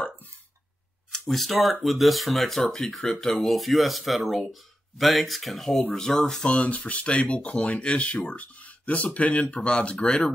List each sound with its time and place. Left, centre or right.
1.1 s speech: centre